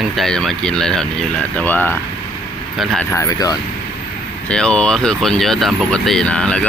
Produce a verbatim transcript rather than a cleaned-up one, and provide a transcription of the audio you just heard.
ตั้งใจจะมากินอะไรแถวนี้อยู่แล้ว แต่ว่า ก็ถ่ายถ่ายไปก่อน เจโอก็คือคนเยอะตามปกตินะ แล้วก็